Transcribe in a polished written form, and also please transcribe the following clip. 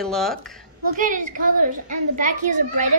Look. Look at his colors, and the back he has a brighter.